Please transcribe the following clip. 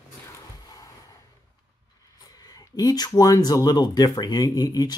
Each one's a little different. Each